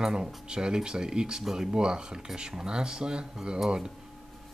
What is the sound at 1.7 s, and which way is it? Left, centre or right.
Speech, right.